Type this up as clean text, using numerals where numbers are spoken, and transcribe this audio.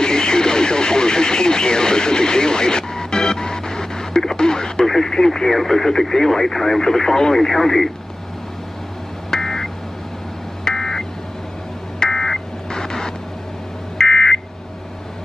Issued until 4:15 p.m. Pacific Daylight. 4:15 p.m. Pacific Daylight Time for the following county.